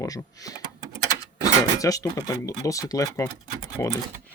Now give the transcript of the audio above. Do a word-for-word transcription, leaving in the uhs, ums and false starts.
Все, і ця штука так досить легко ходить.